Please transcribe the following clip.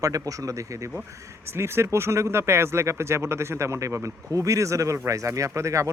পার্টের পোর্শনটা দেখিয়ে দিব। স্লিভসের পোর্শনটা কিন্তু আপনি অ্যাজ লাইক আপনি যেমনটা দেখছেন তেমনটাই পাবেন। খুবই রিজনেবল প্রাইস। আমি আপনাদেরকে আবার